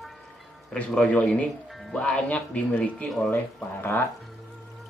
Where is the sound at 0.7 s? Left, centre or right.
Left.